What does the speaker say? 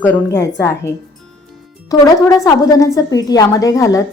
करून घ्यायचं आहे. थोडं थोडं साबुदाण्याचं पीठ यामध्ये घालत.